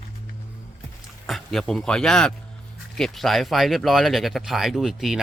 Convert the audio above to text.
อ่ะเดี๋ยวผมขออนุญาต เก็บสายไฟเรียบร้อยแล้วเดี๋ยวจะถ่ายดูอีกทีนะ